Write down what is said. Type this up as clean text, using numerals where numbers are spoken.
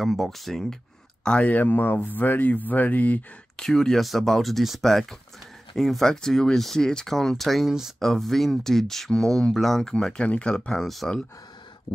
Unboxing. I am very, very curious about this pack. In fact, you will see it contains a vintage Montblanc mechanical pencil.